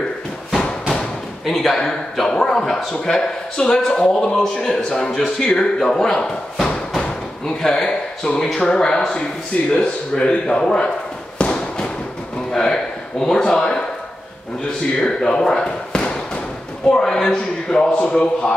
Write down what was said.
And you got your double roundhouse, okay? So that's all the motion is. I'm just here, double round. Okay, so let me turn around so you can see this. Ready, double round. Okay, one more time. I'm just here, double round. Or I mentioned you could also go high.